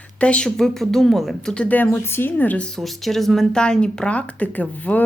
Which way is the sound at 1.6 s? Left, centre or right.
Left.